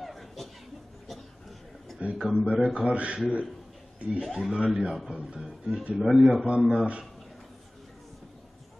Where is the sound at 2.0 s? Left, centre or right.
Right.